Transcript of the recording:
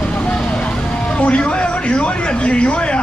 有流血，我流血，你也流血啊！